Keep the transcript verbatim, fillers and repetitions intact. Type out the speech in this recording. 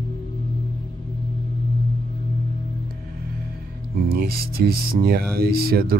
Не стесняйся,